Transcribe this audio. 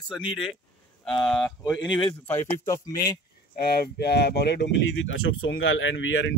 Sunny day. Anyways, 5th of May, Maulari Dombivli is with Ashok Songal and we are in.